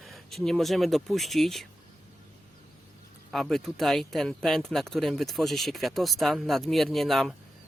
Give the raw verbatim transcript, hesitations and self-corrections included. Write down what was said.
Czyli nie możemy dopuścić, aby tutaj ten pęd, na którym wytworzy się kwiatostan, nadmiernie nam